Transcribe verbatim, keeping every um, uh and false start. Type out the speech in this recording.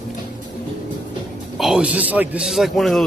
Oh, is this like, this is like one of those